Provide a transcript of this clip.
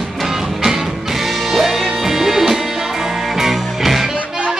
Waiting for you to call.